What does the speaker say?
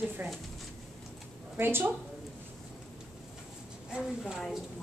Different. Rachel? I revised.